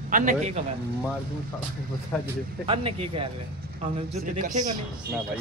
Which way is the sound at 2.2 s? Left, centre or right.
Centre.